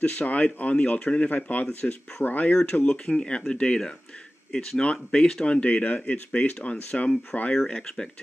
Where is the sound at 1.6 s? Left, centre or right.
Centre.